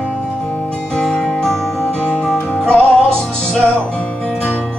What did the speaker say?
Across the South.